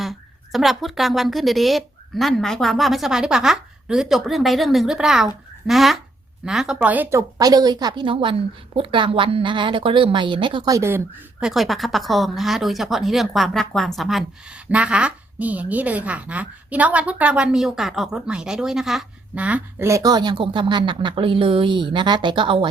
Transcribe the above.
สำหรับพุธกลางวันขึ้น The Death นั่นหมายความว่าไม่สบายหรือเปล่าคะหรือจบเรื่องใดเรื่องหนึ่งหรือเปล่านะคะนะก็ปล่อยให้จบไปเลยค่ะ พี่น้องวันพุธกลางวันนะคะ แล้วก็เริ่มใหม่เห็นไหมค่อยๆเดิน ค่อยๆประคับประคองนะคะ โดยเฉพาะในเรื่องความรักความสัมพันธ์นะคะ นี่อย่างนี้เลยค่ะนะพี่น้องวันพุธกลางวันมีโอกาสออกรถใหม่ได้ด้วยนะคะนะและก็ยังคงทำงานหนักๆเลยๆนะคะ แต่ก็เอาไหว